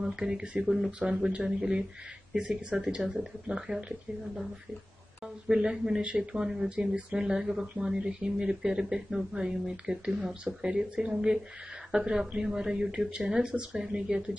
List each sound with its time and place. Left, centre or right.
0.3 s speech: centre
3.0 s speech: centre
5.2 s speech: centre